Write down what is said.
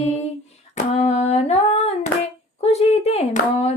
আনন্দে খুশিতে।